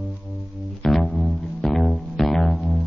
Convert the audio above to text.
(no speech)